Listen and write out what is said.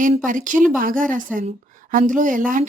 నేను పరీక్షలు బాగా రాశాను. అందులో ఎలాంటి.